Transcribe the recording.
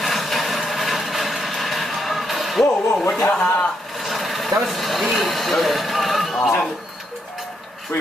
Whoa, whoa, what the hell was that? That was me. Okay. Oh.